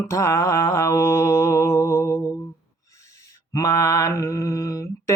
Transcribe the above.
เฒ่า มันแต